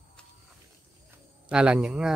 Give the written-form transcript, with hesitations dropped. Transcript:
Đây là những